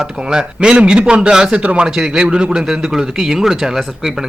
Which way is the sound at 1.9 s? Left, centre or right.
Centre.